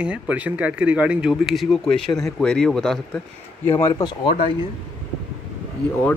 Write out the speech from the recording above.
हैं। Persian cat के regarding जो भी किसी को क्वेश्चन है, क्वेरी है, वो बता सकता है। ये हमारे पास ऑड आई है, ये ऑड।